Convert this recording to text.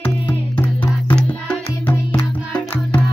चला चला रे मैया का डोला।